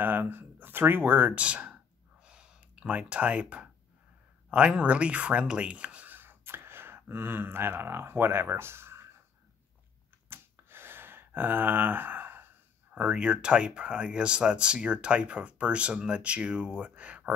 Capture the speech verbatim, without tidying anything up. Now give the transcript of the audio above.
Uh, three words. My type. I'm really friendly. Mm, I don't know. Whatever. Uh, or your type. I guess that's your type of person that you are.